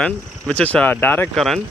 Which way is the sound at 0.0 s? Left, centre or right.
Centre.